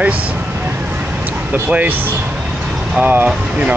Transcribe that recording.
The place, you know,